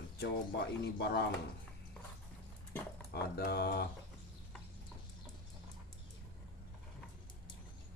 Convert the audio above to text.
Coba ini barang. Ada.